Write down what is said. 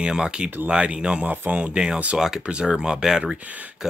I keep the lighting on my phone down so I can preserve my battery.